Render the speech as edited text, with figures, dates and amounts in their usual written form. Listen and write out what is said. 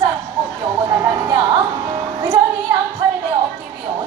무겁게 업어달라느냐? 그전이 양팔을 내 어깨 위에.